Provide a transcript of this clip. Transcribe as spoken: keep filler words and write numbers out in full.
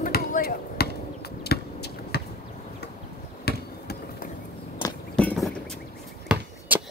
I'm gonna do a layup.